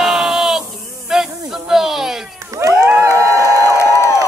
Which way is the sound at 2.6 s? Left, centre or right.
Right.